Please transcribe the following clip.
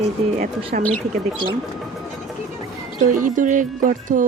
এই যে এত সামনে থেকে দেখলাম। তো ইঁদুরের গর্ত।